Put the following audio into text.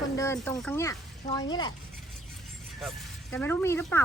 คนเดินตรงข้างเนี้ยซอยนี้แหละ ครับ แต่ไม่รู้มีหรือเปล่า